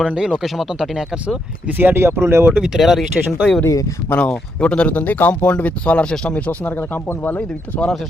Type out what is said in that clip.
చూడండి, లొకేషన్ మొత్తం 13 ఏకర్స్. ఇది CRDA approve layout with RERA రిజిస్ట్రేషన్తో ఇది మనం ఇవ్వడం జరుగుతుంది. Compound with solar system. మీరు చూస్తున్నారు కదా కాంపౌండ్ వాళ్ళు, ఇది with solar system.